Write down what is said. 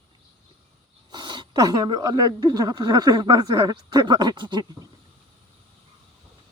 তাই আমি অনেকদিন আপনাদের মাঝে আসতে পারিনি।